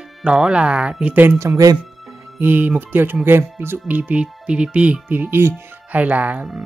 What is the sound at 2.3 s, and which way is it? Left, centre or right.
Speech, right.